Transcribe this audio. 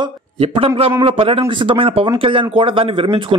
ఇప్పటం గ్రామంలో పర్యటనకు సిద్ధమైన పవన్ కళ్యాణ్ కూడా దాన్ని విరమించుకున్నారు.